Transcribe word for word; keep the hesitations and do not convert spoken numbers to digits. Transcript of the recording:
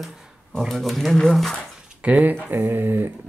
Os recomiendo que eh,